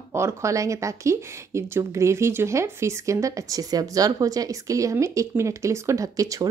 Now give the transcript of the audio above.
और खौलाएंगे ताकि ये जो ग्रेवी जो है फिश के अंदर अच्छे से अब्जॉर्ब हो जाए। इसके लिए हमें 1 मिनट के लिए इसको ढक के छोड़।